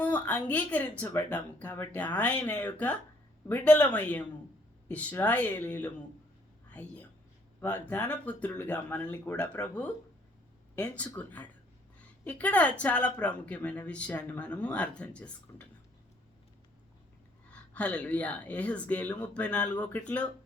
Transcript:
అంగీకరించబడ్డాము కాబట్టి ఆయన యొక్క బిడ్డలమయ్యాము, ఇశ్రాయేలీలము అయ్యాము. వాగ్దాన పుత్రులుగా మనల్ని కూడా ప్రభు ఎంచుకున్నాడు. ఇక్కడ చాలా ప్రాముఖ్యమైన విషయాన్ని మనము అర్థం చేసుకుంటున్నాం. హల్లెలూయా. యెహెజ్కేలు 34:1లో.